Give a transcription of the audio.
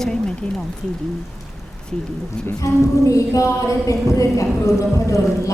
ใช่ไหมที่ร้องซีดี ซีดี ท่านผู้นี้ก็ได้เป็นเพื่อนกับครูนพดล